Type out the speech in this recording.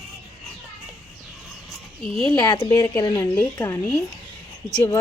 ఇవి లేత బీరకాయలేనండి, కానీ ఈ చివరి.